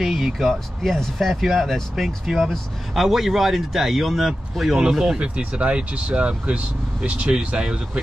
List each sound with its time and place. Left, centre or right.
0.0 s speech: centre; by 8.0 s right